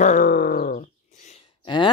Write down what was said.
Grrr.